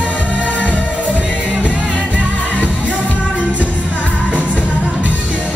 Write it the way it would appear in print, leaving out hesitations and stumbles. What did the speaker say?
Your body just like.